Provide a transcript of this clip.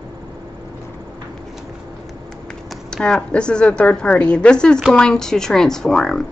Yeah, this is a third party. This is going to transform.